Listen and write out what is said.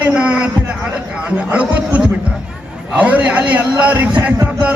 ಅಳ್ಕೋತ್ ಕೂತ್ ಬಿಟ್ಟ. ಅವ್ರು ಅಲ್ಲಿ ಎಲ್ಲಾ ರಿಕ್ಷಾ.